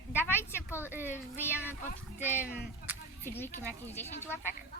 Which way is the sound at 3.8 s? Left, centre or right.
Centre.